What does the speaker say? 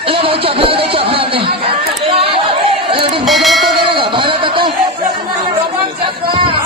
ले भाई, चखना दे, चखना दे। ले, बदल तो देगा, भारत का।